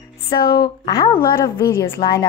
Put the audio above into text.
So, I have a lot of videos lined up.